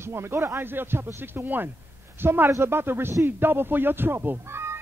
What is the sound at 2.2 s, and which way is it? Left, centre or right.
Speech, right.